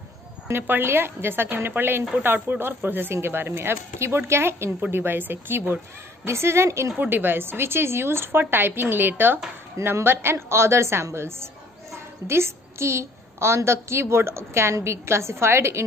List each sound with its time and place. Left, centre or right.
0.5 s speech: right
6.2 s a woman's voice: right
7.0 s a woman's voice: right